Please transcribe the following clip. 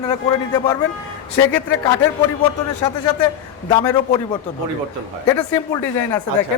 আপনারা করে নিতে পারবেন। সেক্ষেত্রে কাঠের পরিবর্তনের সাথে সাথে দামেরও পরিবর্তন হবে। পরিবর্তন হয়। এটা সিম্পল ডিজাইন আছে দেখেন।